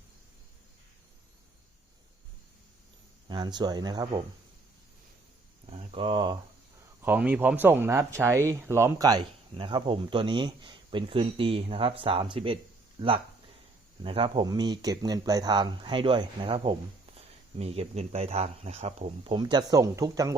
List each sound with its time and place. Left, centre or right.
3.2 s speech: centre
5.7 s speech: right
7.0 s speech: centre